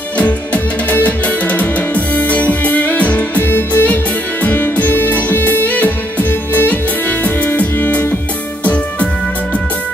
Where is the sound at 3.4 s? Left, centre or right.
Left.